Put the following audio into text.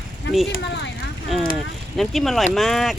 น้ำจิ้มอร่อยนะคะ เออน้ำจิ้มอร่อยมาก